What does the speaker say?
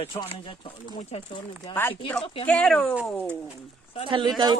Muchachones ya. Pa'l troquero. Saludito ahí.